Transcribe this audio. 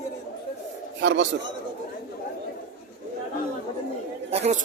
সার বছর। এখনো।